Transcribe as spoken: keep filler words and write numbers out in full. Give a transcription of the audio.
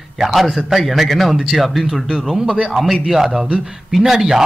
யாரு செத்தா எனக்கு என்ன வந்துச்சு அப்படின்னு சொல்லிட்டு ரொம்பவே அமைதியா, அதாவது பின்னாடி யார்.